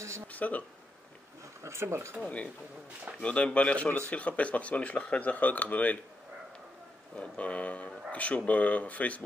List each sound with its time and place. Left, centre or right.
0.3 s speech: left
1.6 s speech: right
2.2 s speech: centre
7.2 s speech: left